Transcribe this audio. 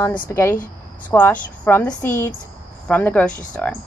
The spaghetti squash from the seeds from the grocery store.